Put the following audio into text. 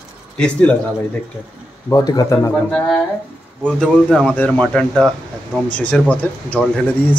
Tasty लग रहा भाई देख के, बहुत ही खतरनाक बन रहा है। বলতে বলতে আমাদের মাটনটা একদম শেষের পথে, জল ঢেলে দিয়েছি।